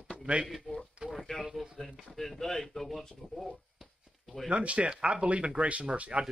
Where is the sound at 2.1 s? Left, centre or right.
Centre.